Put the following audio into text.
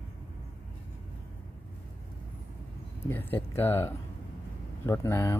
เดี๋ยวเสร็จก็ รดน้ำ